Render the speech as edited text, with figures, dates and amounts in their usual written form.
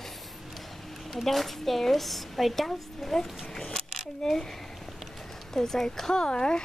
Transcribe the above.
Downstairs, and then there's our car.